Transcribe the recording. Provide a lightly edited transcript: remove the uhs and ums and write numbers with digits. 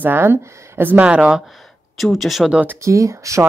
Ez mára csúcsosodott ki.